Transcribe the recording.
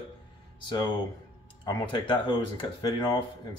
So I'm gonna take that hose and cut the fitting off and